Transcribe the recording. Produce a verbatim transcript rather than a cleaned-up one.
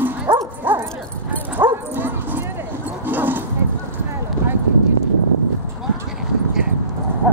Get it. Get it.